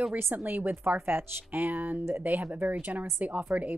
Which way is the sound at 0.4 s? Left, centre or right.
Right.